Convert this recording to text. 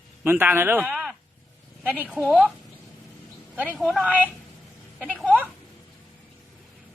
มือนตาหน่อยเร็ว กระดิกหู กระดิกหูหน่อย กระดิกหู